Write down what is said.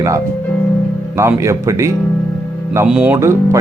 நாம் எப்படி நம்மோடு